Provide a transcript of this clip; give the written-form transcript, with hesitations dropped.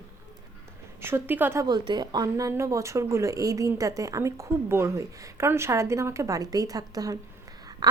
সত্যি কথা বলতে অন্যান্য বছরগুলো এই দিনটাতে আমি খুব বোর হই, কারণ সারাদিন আমাকে বাড়িতেই থাকতে হয়।